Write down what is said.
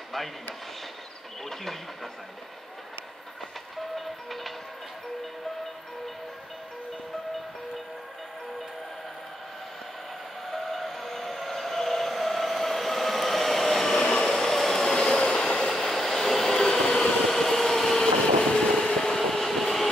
参ります。ご注意ください。